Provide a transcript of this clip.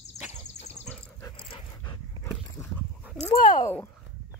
Whoa!